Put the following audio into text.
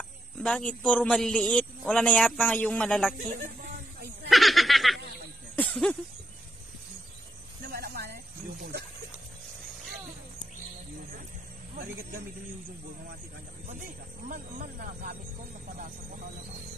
Bakit puro maliliit? Wala na yata yung malalaki. Marigat gamitin yung jumbo, mamati kanya. Man, nagamit ko, napadasa ko.